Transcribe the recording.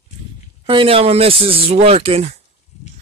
Right now my missus is working.